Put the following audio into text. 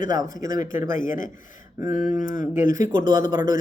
താമസിക്കുന്ന വീട്ടിലൊരു പയ്യനെ ഗൾഫിൽ കൊണ്ടുപോകാമെന്ന് പറഞ്ഞിട്ട് ഒരു.